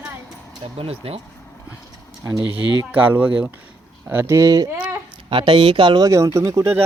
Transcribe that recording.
बनच नाही हो. आणि ही कालवं घेऊन ती आता ही कालवं घेऊन तुम्ही कुठं जा?